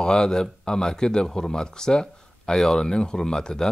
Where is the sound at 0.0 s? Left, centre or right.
Centre.